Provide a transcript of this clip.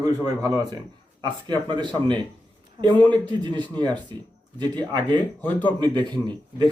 করি সবাই ভালো আছেন। আজকে আপনাদের সামনে এমন একটি জিনিস নিয়ে আসছি যেটি আগে হয়তো আপনি দেখেননি।